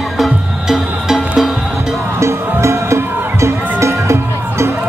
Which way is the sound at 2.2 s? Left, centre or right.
Right.